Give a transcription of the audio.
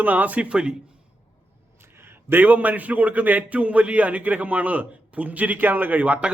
ആസിഫ് അലി, ദൈവം മനുഷ്യന് കൊടുക്കുന്ന ഏറ്റവും വലിയ അനുഗ്രഹമാണ് പുഞ്ചിരിക്കാനുള്ള കഴിവ്.